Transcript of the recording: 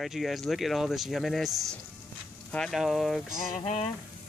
All right, you guys, look at all this yumminess. Hot dogs.